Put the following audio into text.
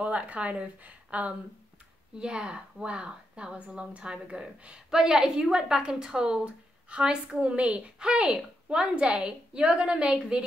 All that kind of, yeah, wow, that was a long time ago. But yeah, if you went back and told high school me, hey, one day you're gonna make videos.